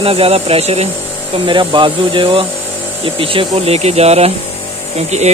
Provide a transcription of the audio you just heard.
इतना ज़्यादा प्रेशर है तो मेरा बाजू जो है वो ये पीछे को लेके जा रहा है, क्योंकि।